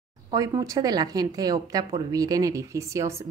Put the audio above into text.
Hoy mucha de la gente opta por vivir en edificios